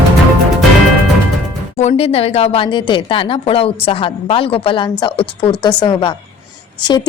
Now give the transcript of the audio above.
बोंडे नवेगाव बांध येथे तान्हा पोळा उत्साहात, बालगोपालांचा उत्स्फूर्त सहभाग. शेती.